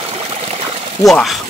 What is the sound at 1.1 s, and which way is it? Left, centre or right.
Speech, centre.